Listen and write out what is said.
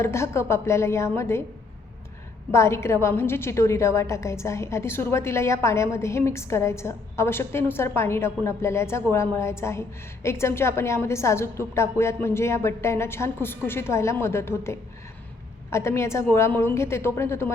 अर्धा कप आपल्याला यामध्ये बारीक रवा म्हणजे चिटोरी रवा टाकायचा आहे. आधी सुरुवातीला या पाण्यामध्ये हे मिक्स करायचं. आवश्यकतेनुसार पाणी टाकून आपल्याला याचा गोळा मळायचा आहे. एक चमचा आपण यामध्ये साजूक तूप टाकूयात, म्हणजे या बट्ट्यांना छान खुसखुशीत व्हायला मदत होते. आता मी याचा गोळा मळून घेते, तोपर्यंत तुम्हाला.